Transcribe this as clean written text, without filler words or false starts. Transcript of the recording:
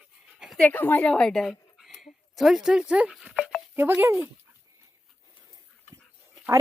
ते का माझ्या वाईट आहे. चल चल चल, ते बघ गेली.